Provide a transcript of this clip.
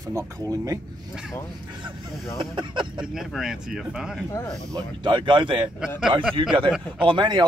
For not calling me. That's fine. No drama. You'd never answer your phone. Look, don't go there. Don't you go there. Oh, Manny, I